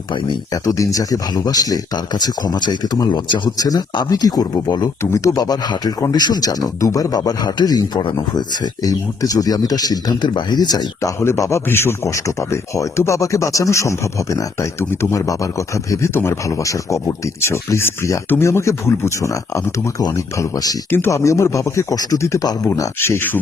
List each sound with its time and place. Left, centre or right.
0.1 s speech: left
0.5 s speech: left
3.6 s speech: left
5.1 s speech: left
11.0 s speech: left
23.0 s speech: left